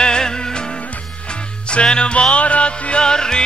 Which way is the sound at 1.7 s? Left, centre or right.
Left.